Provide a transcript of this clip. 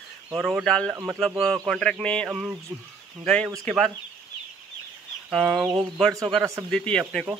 और वो डाल मतलब कॉन्ट्रैक्ट में हम गए, उसके बाद वो बर्ड्स वगैरह सब देती है अपने को।